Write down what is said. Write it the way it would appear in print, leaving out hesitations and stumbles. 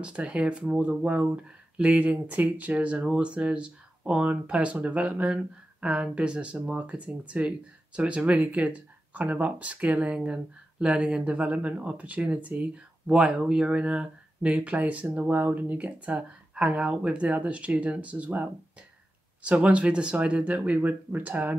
To hear from all the world leading teachers and authors on personal development and business and marketing too. So it's a really good kind of upskilling and learning and development opportunity while you're in a new place in the world and you get to hang out with the other students as well. So once we decided that we would return,